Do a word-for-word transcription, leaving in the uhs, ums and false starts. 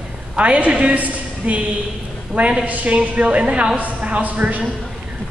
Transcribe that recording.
I introduced the land exchange bill in the House, the House version.